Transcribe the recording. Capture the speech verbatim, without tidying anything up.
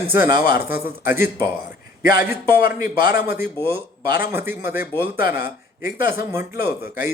त्यांचं नाव अर्थातच अजित पवार. या अजित पवारांनी बारामती बो बारामतीमध्ये बोलताना एकदा असं म्हटलं होतं, काही.